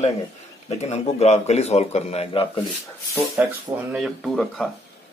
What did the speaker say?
लेंगे, लेकिन हमको ग्राफिकली सॉल्व करना है, ग्राफिकली। तो x को हमने जब 2 रखा।